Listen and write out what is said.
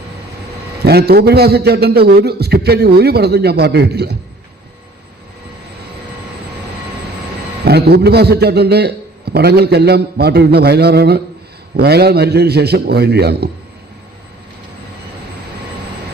ഞാൻ തോപ്പിൽ ഭാസി ചേട്ടന്റെ ഒരു സ്ക്രിപ്റ്റ് ഒരു പടത്തും ഞാൻ പാട്ട് കേട്ടില്ല. ഞാൻ തോപ്പിൽ ഭാസി ചേട്ടന്റെ പടങ്ങൾക്കെല്ലാം പാട്ട് എഴുതുന്ന വയലാറാണ്. വയലാർ മരിച്ചതിന് ശേഷം ONV ആണ്.